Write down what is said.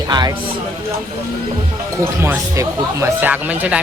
Arts खूप मस्त आहे, खूप मस्त आहे. आगमनच्या टाइम.